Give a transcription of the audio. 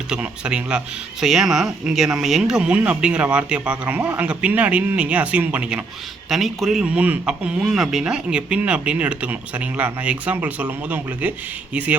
எடுத்துக்கணும், சரிங்களா? ஸோ ஏன்னா இங்கே நம்ம எங்கே முன் அப்படிங்கிற வார்த்தையை பார்க்குறோமோ அங்கே பின்னாடின்னு நீங்கள் அசியூம் பண்ணிக்கணும். தனிக்குறில் முன், அப்போ முன் அப்படின்னா இங்கே பின் அப்படின்னு எடுத்துக்கணும், சரிங்களா? நான் எக்ஸாம்பிள் சொல்லும் போது உங்களுக்கு ஈஸியாக.